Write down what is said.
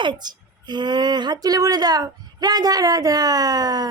হ্যাঁ, হাত তুলে বলে দাও, রাধা রাধা।